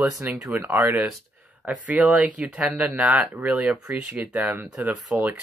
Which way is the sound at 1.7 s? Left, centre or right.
Centre.